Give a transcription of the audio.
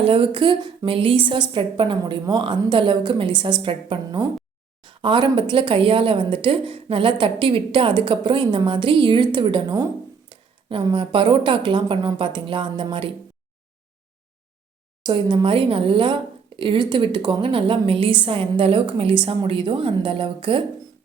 அளவுக்கு மெலிசாக ஸ்ப்ரெட் பண்ண முடியுமோ அந்த அளவுக்கு மெலிசாக ஸ்ப்ரெட் பண்ணணும். ஆரம்பத்தில் கையால் வந்துட்டு நல்லா தட்டி விட்டு அதுக்கப்புறம் இந்த மாதிரி இழுத்து விடணும். நம்ம பரோட்டாக்கெலாம் பண்ணோம் பார்த்தீங்களா, அந்த மாதிரி. ஸோ இந்த மாதிரி நல்லா இழுத்து விட்டுக்கோங்க. நல்லா மெலிசாக, எந்த அளவுக்கு மெலிசாக முடியுதோ அந்த அளவுக்கு.